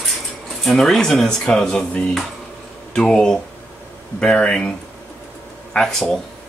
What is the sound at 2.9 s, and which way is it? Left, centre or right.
Speech, centre.